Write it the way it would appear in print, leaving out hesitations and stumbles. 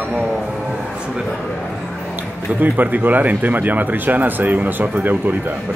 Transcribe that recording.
Subito. Ecco, tu in particolare in tema di amatriciana sei una sorta di autorità.